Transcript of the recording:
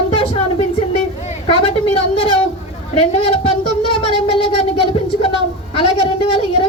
సంతోషం అనిపించింది. కాబట్టి మీరందరూ 2019లో మన ఎమ్మెల్యే గారిని గెలిపించుకున్నాం. అలాగే 2020.